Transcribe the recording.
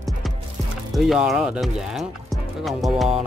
Lý do rất là đơn giản, cái con bo bo.